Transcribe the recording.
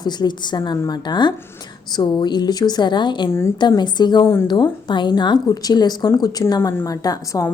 ఆఫీస్లో ఇచ్చాను అనమాట. సో ఇల్లు చూసారా ఎంత మెస్సీగా ఉందో. పైన కుర్చీలు వేసుకొని కూర్చున్నాం అనమాట.